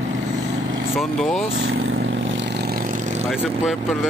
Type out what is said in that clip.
Son dos. Ahí se puede perder.